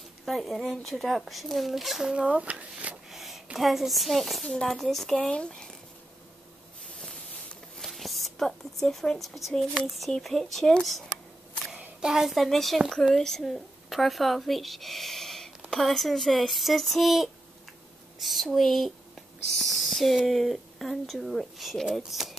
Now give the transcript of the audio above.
Like an introduction and mission log. It has a Snakes and Ladders game. Spot the difference between these two pictures. It has the mission crews and profile of each person, so Sooty, Sweep, Sue and Richard.